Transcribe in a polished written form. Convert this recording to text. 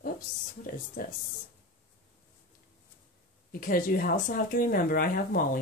Oops, what is this? Because you also have to remember I have Molly.